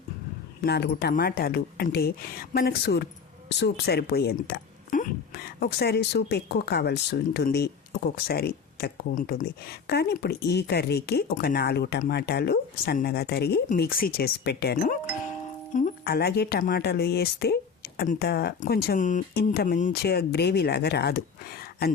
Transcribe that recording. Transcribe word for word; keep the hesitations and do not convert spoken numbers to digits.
నాలుగు టమాటాలు అంటే మనకు సూప్ సూప్ సరిపోయేంత. ఒకసారి సూప్ ఎక్కువ కావాల్సి ఉంటుంది, ఒక్కొక్కసారి తక్కువ ఉంటుంది. కానీ ఇప్పుడు ఈ కర్రీకి ఒక నాలుగు టమాటాలు సన్నగా తరిగి మిక్సీ చేసి పెట్టాను. అలాగే టమాటాలు వేస్తే అంత కొంచెం ఇంత మంచిగా గ్రేవీ లాగా రాదు.